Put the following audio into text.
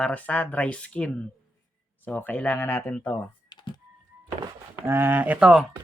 Para sa dry skin. So, kailangan natin to. Ito.